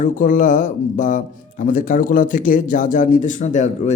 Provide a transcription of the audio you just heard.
কারুকলা বা আমাদের কারুকলা থেকে যা যা নির্দেশনা দেওয়া রয়েছে।